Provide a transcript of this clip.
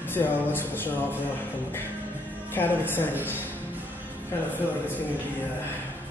See how it looks with the shirt off now. I'm kind of excited. Kind of feel like it's going to be.